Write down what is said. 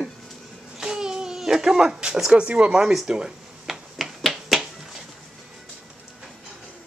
Yeah, come on. Let's go see what Mommy's doing.